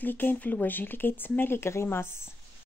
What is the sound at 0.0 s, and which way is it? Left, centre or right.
Speech, left.